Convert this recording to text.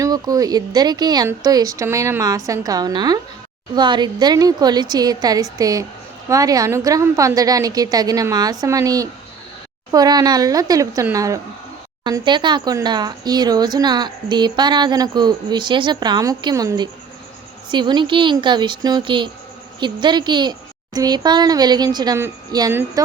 విష్ణువుకు ఇద్దరికీ ఎంతో ఇష్టమైన మాసం కావున వారిద్దరిని కొలిచి తరిస్తే వారి అనుగ్రహం పొందడానికి తగిన మాసమని పురాణాలలో తెలుపుతున్నారు. అంతేకాకుండా ఈ రోజున దీపారాధనకు విశేష ప్రాముఖ్యం ఉంది. శివునికి ఇంకా విష్ణువుకి ఇద్దరికి ద్వీపాలను వెలిగించడం ఎంతో.